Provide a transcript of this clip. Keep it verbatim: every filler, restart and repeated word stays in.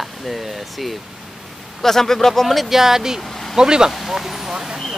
Nih, sip. Nggak sampai berapa menit jadi. Mau beli, Bang? Mau bikin.